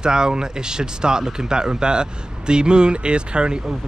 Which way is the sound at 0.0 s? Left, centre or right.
Centre.